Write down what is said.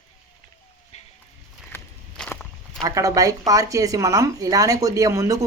అక్కడ bike park చేసి మనం ఇలానే కొద్దిగా ముందుకు.